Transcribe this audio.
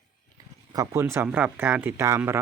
ขอบคุณสำหรับการติดตาม